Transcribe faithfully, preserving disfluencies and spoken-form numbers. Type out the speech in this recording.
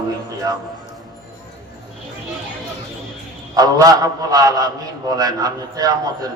কিয়ামা। আল্লাহ রাব্বুল আলামিন বলেন, আমি কিয়ামতের।